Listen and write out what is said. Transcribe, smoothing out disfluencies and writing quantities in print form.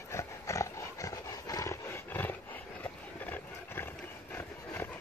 (no speech)